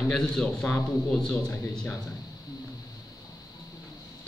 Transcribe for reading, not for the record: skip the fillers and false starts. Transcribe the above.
应该是只有发布过之后才可以下载。